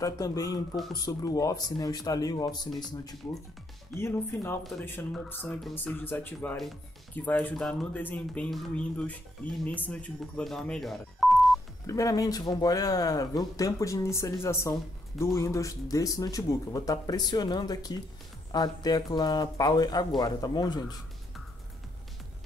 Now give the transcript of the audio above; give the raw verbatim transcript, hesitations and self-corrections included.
Também um pouco sobre o Office, né? Eu instalei o Office nesse notebook e no final vou estar deixando uma opção aí para vocês desativarem, que vai ajudar no desempenho do Windows e nesse notebook vai dar uma melhora. Primeiramente, vamos embora ver o tempo de inicialização do Windows desse notebook. Eu vou estar pressionando aqui a tecla Power agora, tá bom, gente?